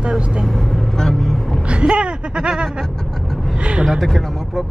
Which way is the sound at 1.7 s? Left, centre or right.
Right.